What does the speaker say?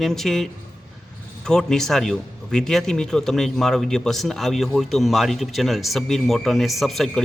છે ઠોઠ નિશાળિયો. વિદ્યાર્થી મિત્રો, તમને મારો વિડીયો પસંદ આવ્યો હોય તો મારી યુટ્યુબ ચેનલ શબ્બીર મોટરને સબસ્ક્રાઈબ કરી.